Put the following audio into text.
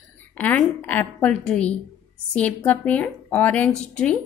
And Apple tree, सेब का पेड़, ऑरेंज ट्री।